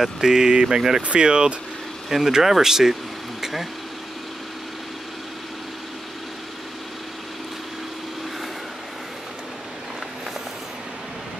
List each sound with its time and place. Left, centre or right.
0.0 s speech: centre
2.0 s speech: centre